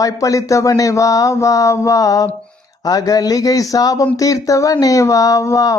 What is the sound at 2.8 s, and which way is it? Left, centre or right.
Mantra, left.